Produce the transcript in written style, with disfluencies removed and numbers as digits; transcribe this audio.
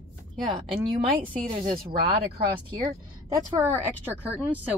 Yeah, and you might see there's this rod across here. That's for our extra curtains, so